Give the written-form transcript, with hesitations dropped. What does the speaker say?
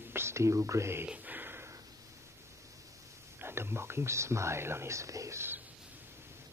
Steel gray, and a mocking smile on his face.